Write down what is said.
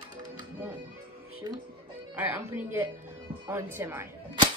1, 2. All right, I'm putting it on semi.